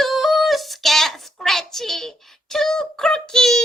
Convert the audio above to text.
Too scratchy, too croaky.